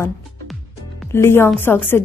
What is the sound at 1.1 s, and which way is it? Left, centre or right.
Speech, centre.